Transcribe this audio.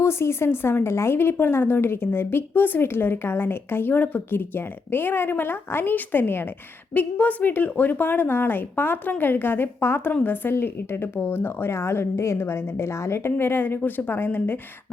Boss season 7 ലൈവിൽ ഇപ്പോൾ നടന്നുകൊണ്ടിരിക്കുന്നത് ബിഗ് ബോസ് വീട്ടിലെ ഒരു കള്ളനെ കയ്യോടെ പൊക്കിയിരിക്കുകയാണ്. വേറെ ആരുമല്ല, അനീഷ് തന്നെയാണ്. ബിഗ് ബോസ് വീട്ടിൽ ഒരുപാട് നാളായി പാത്രം കഴുകാതെ പാത്രം വെസലിൽ ഇട്ടിട്ട് പോകുന്ന ഒരാളുണ്ട് എന്ന് പറയുന്നുണ്ട്. ലാലേട്ടൻ വരെ അതിനെക്കുറിച്ച് പറയുന്നുണ്ട്.